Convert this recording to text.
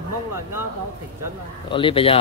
Ua li puas yog?